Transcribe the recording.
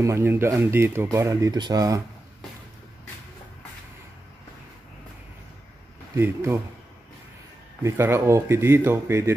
Naman yung daan dito para dito sa dito. May karaoke dito, pwede.